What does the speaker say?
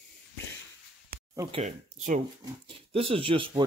Okay, so this is just what